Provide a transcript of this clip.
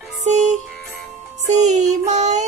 See, see my.